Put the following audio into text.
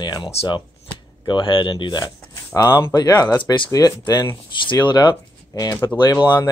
The animal. So go ahead and do that. But yeah, that's basically it. Then seal it up and put the label on.